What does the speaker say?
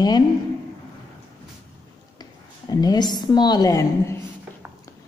N અને small N.